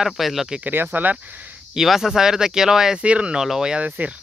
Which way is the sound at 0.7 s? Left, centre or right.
Right.